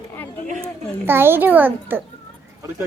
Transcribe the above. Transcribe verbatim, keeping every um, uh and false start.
തൈര് കൊടുത്തു.